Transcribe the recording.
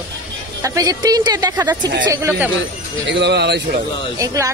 তারপরে যে প্রিন্টের দেখা যাচ্ছে কিছু, এগুলো কেমন? এগুলো আবার 250 টাকা। এগুলো।